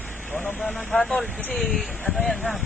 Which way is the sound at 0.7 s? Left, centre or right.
Left.